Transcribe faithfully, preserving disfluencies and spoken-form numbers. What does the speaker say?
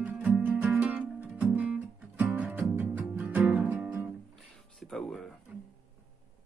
Je sais pas où... Euh...